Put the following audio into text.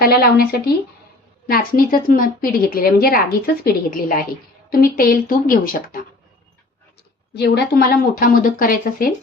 त्याला लावण्यासाठी नाचणीचंच पीठ घेतलेलं आहे, म्हणजे रागीचंच पीठ घेतलेलं आहे. तुम्ही तेल तूप घेऊ शकता. जेवढा तुम्हाला मोठा मोदक करायचा असेल.